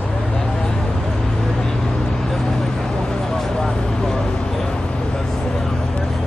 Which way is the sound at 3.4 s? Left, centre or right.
Centre.